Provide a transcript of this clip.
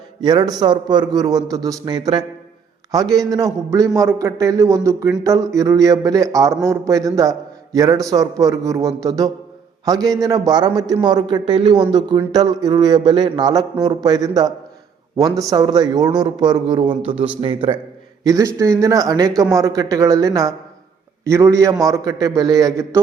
2000 ರೂಪಾಯಿವರೆಗೂ ಇರುವಂಥದ್ದು ಸ್ನೇಹಿತರೆ. ಹಾಗೆ ಇಂದಿನ ಹುಬ್ಬಳ್ಳಿ ಮಾರುಕಟ್ಟೆಯಲ್ಲಿ ಒಂದು ಕ್ವಿಂಟಲ್ ಈರುಳ್ಳಿಯ ಬೆಲೆ 600 ರೂಪಾಯಿದಿಂದ 2000 ರೂಪಾಯಿವರೆಗೂ ಇರುವಂಥದ್ದು. ಹಾಗೆ ಇಂದಿನ ಬಾರಾಮತಿ ಮಾರುಕಟ್ಟೆಯಲ್ಲಿ ಒಂದು ಕ್ವಿಂಟಲ್ ಈರುಳ್ಳಿಯ ಬೆಲೆ 400 ರೂಪಾಯಿದಿಂದ 1700 ರೂಪಾಯಿವರೆಗೂ ಇರುವಂಥದ್ದು ಸ್ನೇಹಿತರೆ. ಇದಿಷ್ಟು ಇಂದಿನ ಅನೇಕ ಮಾರುಕಟ್ಟೆಗಳಲ್ಲಿನ ಈರುಳ್ಳಿಯ ಮಾರುಕಟ್ಟೆ ಬೆಲೆಯಾಗಿತ್ತು.